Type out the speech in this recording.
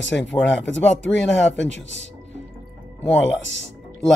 Saying 4.5. It's about 3.5 inches, more or less.